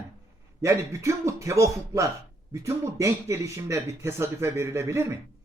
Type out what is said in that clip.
Yani bütün bu tevafuklar, bütün bu denk gelişimler bir tesadüfe verilebilir mi?